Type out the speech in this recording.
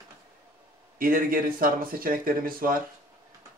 İleri geri sarma seçeneklerimiz var.